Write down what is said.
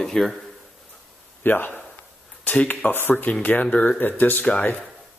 Here. Yeah. Take a freaking gander at this guy.